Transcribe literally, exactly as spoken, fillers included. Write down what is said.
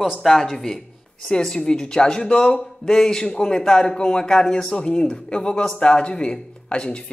Gostar de ver. Se este vídeo te ajudou, deixe um comentário com uma carinha sorrindo. Eu vou gostar de ver. A gente fica